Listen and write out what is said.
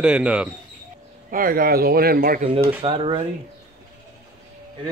And all right, guys, I went ahead and marked on the other side already.